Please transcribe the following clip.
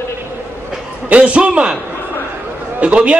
En suma, el gobierno